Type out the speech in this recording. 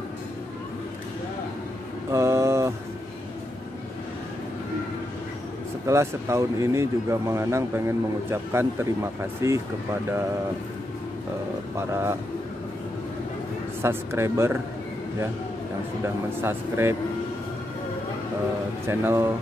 Setelah setahun ini juga Mang Anang pengen mengucapkan terima kasih kepada para subscriber ya, yang sudah mensubscribe channel.